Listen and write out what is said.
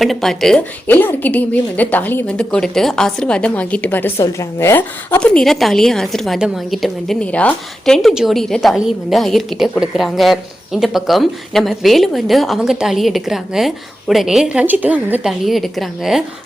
பார்த்து எல்லாருக்கிட்டையுமே வந்து தாலியை வந்து கொடுத்து ஆசீர்வாதம் வாங்கிட்டு வர சொல்கிறாங்க. அப்போ நேராக தாலியை ஆசீர்வாதம் வாங்கிட்டு வந்து நேராக ரெண்டு ஜோடியில தாலியை வந்து ஐயர்கிட்ட கொடுக்குறாங்க. இந்த பக்கம் நம்ம வேலு வந்து அவங்க தாலியை எடுக்கிறாங்க. உடனே ரஞ்சித்து அவங்க தாலியை எடுக்கிறாங்க.